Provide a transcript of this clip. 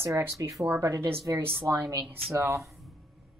X before, but it is very slimy, so.